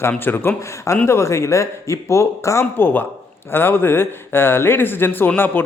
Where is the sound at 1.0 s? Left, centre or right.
Left.